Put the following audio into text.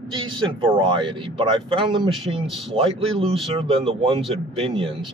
Decent variety, but I found the machine slightly looser than the ones at Binion's.